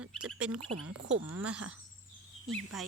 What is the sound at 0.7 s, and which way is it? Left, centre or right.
Speech, right.